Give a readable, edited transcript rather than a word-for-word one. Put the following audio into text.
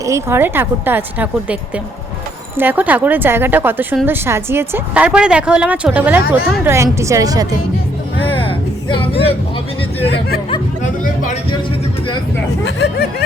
এই ঘরে ঠাকুরটা আছে, ঠাকুর দেখতে। দেখো ঠাকুরের জায়গাটা কত সুন্দর সাজিয়েছে। তারপরে দেখা হলো আমার ছোটবেলার প্রথম ড্রয়িং টিচারের সাথে। হ্যাঁ, আমি ভাবিনি যে এরকম, তাহলে বাড়ি গিয়ে সেজে গুজে আসতাম।